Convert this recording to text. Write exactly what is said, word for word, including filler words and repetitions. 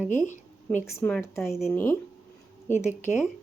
Mix ಮಾಡ್ತಾಯಿದ್ದೀನಿ. ಇದಕ್ಕೆ.